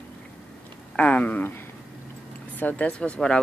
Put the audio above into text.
So this was what I